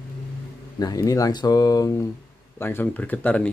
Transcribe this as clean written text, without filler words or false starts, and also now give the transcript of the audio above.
Nah, ini langsung bergetar nih.